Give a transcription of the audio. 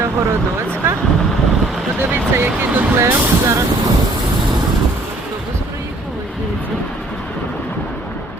Городоцька. Подивіться, який тут лев. Зараз автобус проїхав. Ось дивіться.